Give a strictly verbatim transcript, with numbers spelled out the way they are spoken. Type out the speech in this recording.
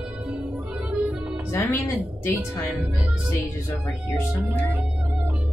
Does that mean the daytime stage is over here somewhere?